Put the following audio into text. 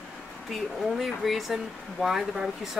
The only reason why the barbecue sauce